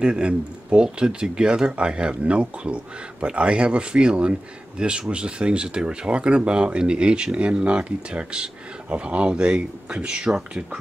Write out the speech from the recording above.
And bolted together, I have no clue. But I have a feeling this was the things that they were talking about in the ancient Anunnaki texts of how they constructed,